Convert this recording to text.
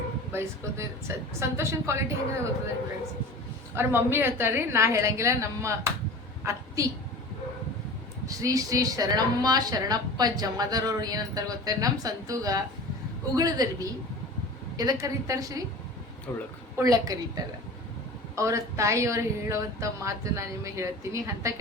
ಬೈಸ್ಕೋತ. ಸಂತೋಷನ್ quality ಹೆಂಗೆ ಗೊತ್ತದ friends? ಅವ್ರ ಮಮ್ಮಿ ಹೇಳ್ತಾರೆ, ನಾ ಹೇಳಂಗಿಲ್ಲ. ನಮ್ಮ ಅತ್ತಿ ಶ್ರೀ ಶ್ರೀ ಶರಣಮ್ಮ ಶರಣಪ್ಪ ಜಮಾದಾರ್ ಅವ್ರು ಏನಂತಾರೆ ಗೊತ್ತೇ? ನಮ್ಮ ಸಂತೂಗ ಉಗುಳದರ್ಬಿ ಎದಕ್ಕೆ ಕರೀತಾರೆ ಶ್ರೀ? ಉಳ್ಳಕ್. ಉಳ್ಳಕ್ ಕರೀತಾರೆ. ಅವರ ತಾಯಿಯವರು ಹೇಳುವಂಥ ಮಾತು ನಾನು ನಿಮಗೆ ಹೇಳ್ತೀನಿ ಅಂತ.